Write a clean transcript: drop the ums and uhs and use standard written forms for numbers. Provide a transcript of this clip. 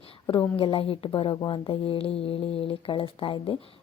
ರೂಮ್ಗೆಲ್ಲ ಇಟ್ಟು ಬರೋಗು ಅಂತ ಹೇಳಿ ಹೇಳಿ ಹೇಳಿ ಕಳಿಸ್ತಾ ಇದ್ದೆ.